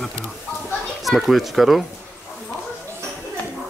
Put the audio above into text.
Smakuje ci, Karol?